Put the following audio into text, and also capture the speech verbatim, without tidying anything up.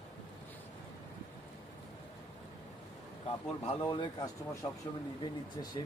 কাপড় ভালো হলে কাস্টমার সবসময় নিবে, নিচ্ছে সে।